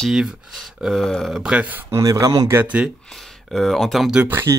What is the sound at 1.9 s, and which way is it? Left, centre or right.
Speech, right.